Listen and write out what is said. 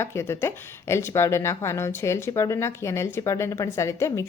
નાખીએ તો તે એલચી પાવડર નાખવાનો છે. એલચી પાવડર નાખી અને એલચી પાવડરને પણ સારી રીતે મિક્સ.